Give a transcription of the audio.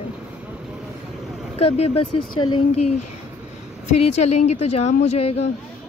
कब ये बसेस चलेंगी, फिर ये चलेंगी तो जाम हो जाएगा।